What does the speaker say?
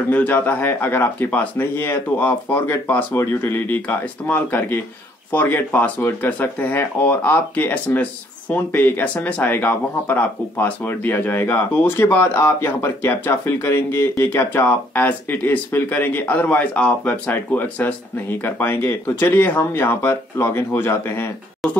मिल जाता है। अगर आपके पास नहीं है तो आप forget password utility का इस्तेमाल करके फॉरगेट पासवर्ड कर सकते हैं और आपके SMS phone पे एक SMS आएगा, वहां पर आपको पासवर्ड दिया जाएगा। तो उसके बाद आप यहां पर कैप्चा फिल करेंगे। ये कैप्चा आप as it is fill करेंगे, अदरवाइज आप वेबसाइट को एक्सेस नहीं कर पाएंगे। तो चलिए हम यहां पर लॉगिन हो जाते हैं। दोस्तों।